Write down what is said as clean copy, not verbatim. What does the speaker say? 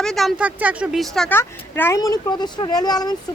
দাম থাকছে 120 টাকা। Rahimoni cloth store, railway আলমেন।